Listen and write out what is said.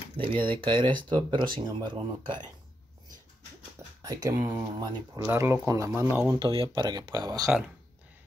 Debía de caer esto, pero sin embargo no cae. Hay que manipularlo con la mano aún todavía para que pueda bajar.